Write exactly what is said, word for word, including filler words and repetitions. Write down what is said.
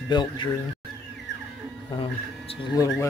belt driven. Um, so it's a little